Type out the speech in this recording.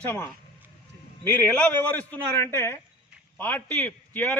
మీరు ఎలా వ్యవహరిస్తున్నారంటే party TRS.